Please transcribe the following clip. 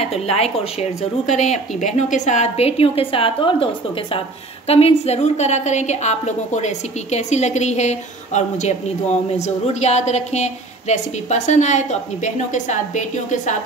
तो लाइक और शेयर ज़रूर करें अपनी बहनों के साथ, बेटियों के साथ और दोस्तों के साथ। कमेंट्स ज़रूर करा करें कि आप लोगों को रेसिपी कैसी लग रही है और मुझे अपनी दुआओं में ज़रूर याद रखें। रेसिपी पसंद आए तो अपनी बहनों के साथ, बेटियों के साथ।